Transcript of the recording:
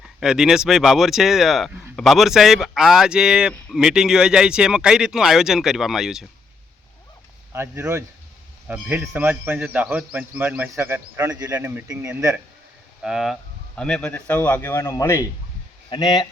દિનેશભાઈ ભાભોર છે. ભાભોર સાહેબ, આ જે મિટિંગ યોજાઈ છે એમાં કઈ રીતનું આયોજન કરવામાં આવ્યું છે? આજરોજ ભીલ સમાજ પંચ દાહોદ, પંચમહાલ, મહીસાગર ત્રણ જિલ્લાની મિટિંગની અંદર અમે બધા સૌ આગેવાનો મળી અને